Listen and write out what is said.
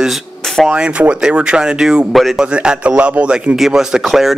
Fine for what they were trying to do, but it wasn't at the level that can give us the clarity.